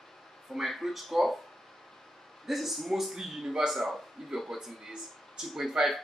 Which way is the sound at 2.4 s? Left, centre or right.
Centre.